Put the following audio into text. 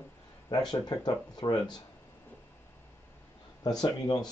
It actually picked up the threads. That's something you don't